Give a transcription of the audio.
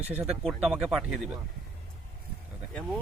সেই সাথে কোডটা আমাকে পাঠিয়ে দিবেন। এমন।